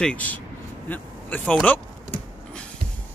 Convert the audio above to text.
Seats. Yep, they fold up.